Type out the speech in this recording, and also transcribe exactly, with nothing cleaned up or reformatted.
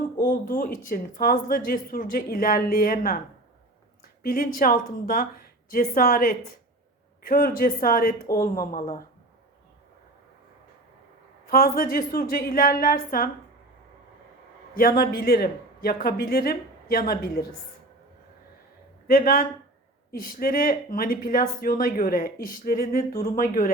Olduğu için fazla cesurca ilerleyemem. Bilinçaltımda cesaret, kör cesaret olmamalı. Fazla cesurca ilerlersem yanabilirim, yakabilirim, yanabiliriz. Ve ben işleri manipülasyona göre, işlerini duruma göre.